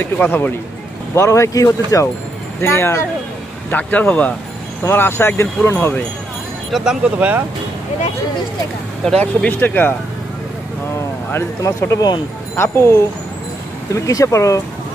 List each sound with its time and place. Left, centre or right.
0.0 s speech: left
1.1 s speech: left
2.6 s speech: left
3.7 s speech: left
4.8 s speech: left
6.7 s speech: centre
9.2 s speech: left
11.3 s speech: left